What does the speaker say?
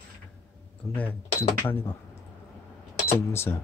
咁咧，做翻呢個正常。